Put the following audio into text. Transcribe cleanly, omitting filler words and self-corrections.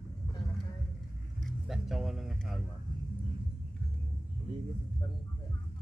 ដាក់ចូលនឹងហើយមក។